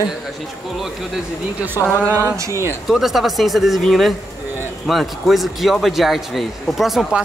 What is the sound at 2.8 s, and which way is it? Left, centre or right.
A man's voice, centre.